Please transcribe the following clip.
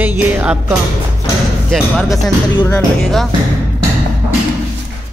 ये आपका जैक्वार का सेंसर यूरिनल लगेगा।